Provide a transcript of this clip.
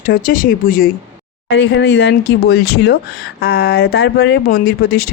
হচ্ছে সেই পুজোই। আর এখানে দিদান কি বলছিল, আর তারপরে মন্দির প্রতিষ্ঠা।